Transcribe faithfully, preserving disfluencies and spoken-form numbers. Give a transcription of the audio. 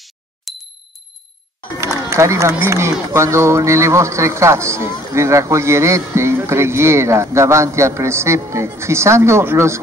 Cari bambini, quando nelle vostre case vi raccoglierete in preghiera davanti al presepe, fissando lo